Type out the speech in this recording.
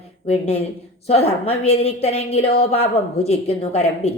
വിണ്ണിൽ. സ്വധർമ്മവ്യതിരിക്തനെങ്കിലോ പാപം ഭുജിക്കുന്നു കരം.